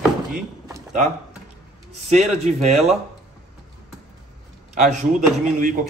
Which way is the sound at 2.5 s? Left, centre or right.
Centre.